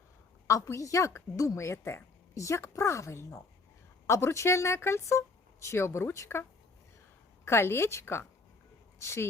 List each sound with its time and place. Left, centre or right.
0.4 s a woman's voice: left
7.4 s a woman's voice: left